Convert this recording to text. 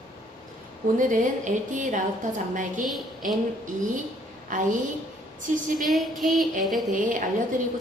오늘은 LTE 라우터 단말기 MEI71KL에 대해 알려드리고자.